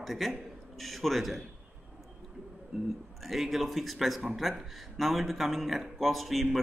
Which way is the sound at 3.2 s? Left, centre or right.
Centre.